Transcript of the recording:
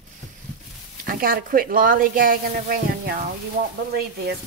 I gotta quit lollygagging around, y'all. You won't believe this.